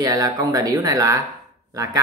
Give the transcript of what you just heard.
Vậy là con đà điểu này là.